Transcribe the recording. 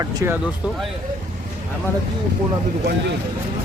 છે આ દોસ્તો. આમાં નથી કોના દુકાન છે.